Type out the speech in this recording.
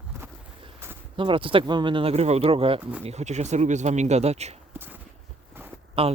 Dobra, to tak wam będę nagrywał drogę, chociaż ja sobie lubię z wami gadać. Ale.